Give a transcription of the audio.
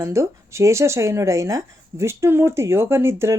Nandu శేషశయనుడైన Vishnumurthy యోగనిద్రలో.